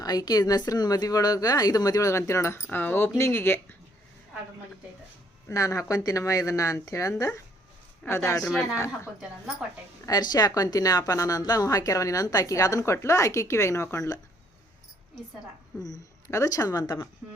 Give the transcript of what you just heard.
ಈಕೆ ನಸ್ರಿನ ಮದ್ವೆ ಒಳಗೆ, ಇದು ಮದ್ವೆ ಒಳಗೆ ಅಂತೀನಿ ನೋಡ, ಓಪ್ನಿಂಗಿಗೆ. ಆರ್ಡರ್ ಮಾಡಿದ್ದೈತೆ. ನಾನು ಹಾಕೊಂತೀನಮ್ಮ ಇದನ್ನ ಅಂತೇಳಂದು ಅದು ಆರ್ಡ್ರ್ ಮಾಡಿ. ನಾನು ಹಾಕೊಂತೇನಲ್ಲ, ಕೊಟ್ಟೆ. ಅರ್ಶಿ ಹಾಕೊಂತೀನ ಅಪ್ಪ ನಾನು ಅಂದ್ಲ. ಹ್ಞೂ, ಹಾಕ್ಯಾರವ ನೀನು ಅಂತ ಆಕಿಗೆ ಅದನ್ನ ಕೊಟ್ಲು. ಆಕಿ ಕಿವ್ಯಾಗಿನ ಹಾಕೊಂಡ್ಲು. ಈ ಸರ. ಹ್ಞೂ, ಅದು ಚಂದ ಬಂತಮ್ಮ.